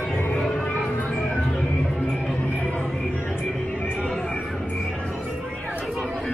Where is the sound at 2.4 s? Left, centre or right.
Left.